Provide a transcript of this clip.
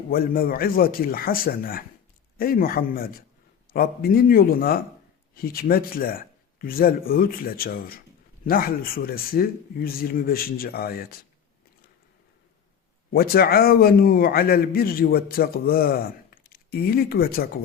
Vel mev'izatil hasene. Ey Muhammed! Rabbinin yoluna hikmetle, güzel öğütle çağır. Nahl suresi 125. ayet. Ve teâvenû alel birri ve takvâ. İyilik ve takva.